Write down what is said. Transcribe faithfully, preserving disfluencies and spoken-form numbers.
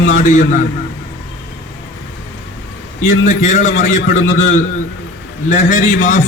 നാട് എന്നാണ്. ഇന്ന് കേരളം അറിയപ്പെടുന്നത് ലഹരി മാഫിയ.